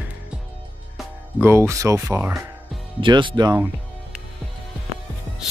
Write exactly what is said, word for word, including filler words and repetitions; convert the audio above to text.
Go so far, just down.